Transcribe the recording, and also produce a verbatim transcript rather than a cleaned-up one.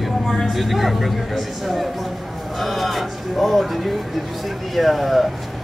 Dude, the girlfriend. Uh, oh, did you did you see the uh,